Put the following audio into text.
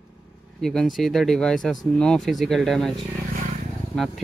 You can see the device has no physical damage, nothing.